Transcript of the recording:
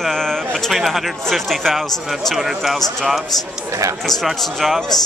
Between 150,000 and 200,000 jobs, construction jobs.